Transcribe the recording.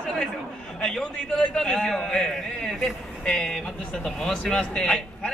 じゃないですよ。呼んでいただいたんですよ。で、松下と申しまして、はい。